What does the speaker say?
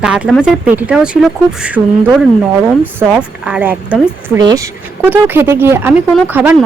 কাতলা মাছের পেটিটাও ছিল খুব সুন্দর, নরম, সফট আর একদমই ফ্রেশ। কোথাও খেতে গিয়ে আমি কোনো খাবার